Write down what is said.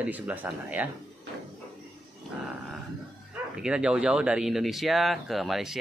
Di sebelah sana ya. Nah, kita jauh-jauh dari Indonesia ke Malaysia.